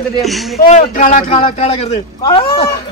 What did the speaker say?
ओ काला काला काला कर दे।